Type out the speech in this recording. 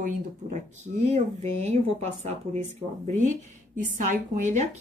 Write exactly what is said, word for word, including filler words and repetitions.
Indo por aqui, eu venho, vou passar por esse que eu abri e saio com ele aqui.